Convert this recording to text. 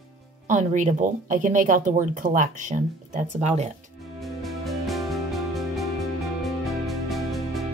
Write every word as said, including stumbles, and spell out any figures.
Unreadable. I can make out the word collection, but that's about it.